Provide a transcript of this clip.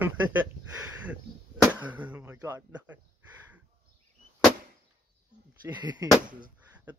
Oh my god, no. Jesus. It